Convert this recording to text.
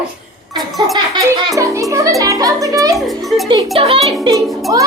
এখানে লেখা আছে গাইস টিকটকার ও।